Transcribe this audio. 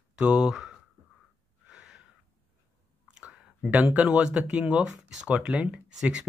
तो Duncan was the king of Scotland. Shakespeare.